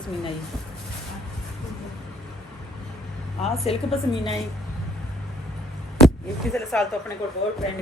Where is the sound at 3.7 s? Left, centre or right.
Centre.